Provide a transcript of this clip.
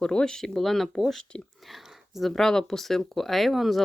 Хороші, була на пошті. Забрала посилку Avon.